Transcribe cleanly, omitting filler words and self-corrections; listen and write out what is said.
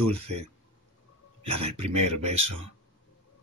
Dulce, la del primer beso.